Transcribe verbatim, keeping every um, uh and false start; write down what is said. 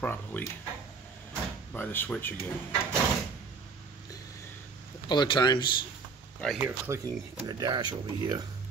Properly by the switch again. Other times I hear clicking in the dash over here.